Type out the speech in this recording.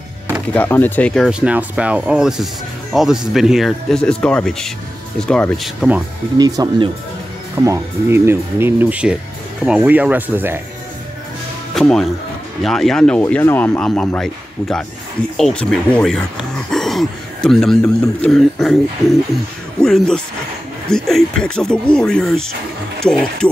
You got Undertaker, Snout Spout. All this has been here. This is garbage. It's garbage. Come on. We need something new. Come on. We need new. We need new shit. Come on. Where y'all wrestlers at? Come on. Y'all know I'm right. We got the Ultimate Warrior. Dum, dum, dum, dum, dum. We're in the apex of the Warriors. Dr.